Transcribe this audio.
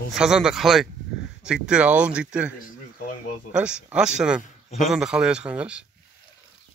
Сазанды қалай? Жігіттер, ауылдың жігіттері. Өз қалаң баласы. Қарашы, аш жанан. Сазанды қалай ашқан, қарашы.